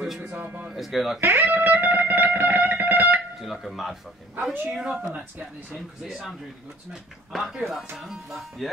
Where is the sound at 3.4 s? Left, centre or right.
Centre.